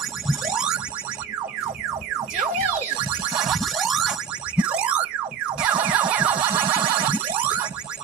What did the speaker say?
Jimmy!